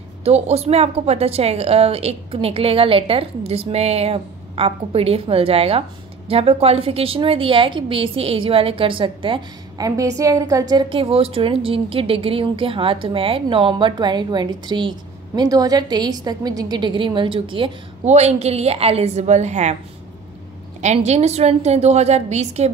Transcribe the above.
तो उसमें आपको पता चलेगा, एक निकलेगा लेटर जिसमें आपको PDF मिल जाएगा, जहाँ पे क्वालिफिकेशन में दिया है कि BSc AG वाले कर सकते हैं and BSc agriculture के वो स्टूडेंट जिनकी डिग्री उनके हाथ में है नवंबर 2023 में 2023 तक में जिनकी डिग्री मिल चुकी है वो इनके लिए एलिजिबल हैं। And Jin student ने 2020 के